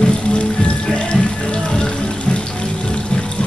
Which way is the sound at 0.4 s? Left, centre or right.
Left.